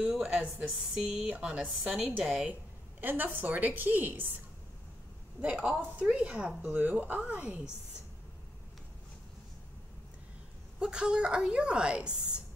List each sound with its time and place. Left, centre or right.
0.0 s a sound: centre
0.9 s a woman's voice: centre
1.3 s a woman's voice: centre
1.9 s a woman's voice: centre
3.0 s a woman's voice: right
5.4 s a woman's voice: centre
10.8 s a woman's voice: centre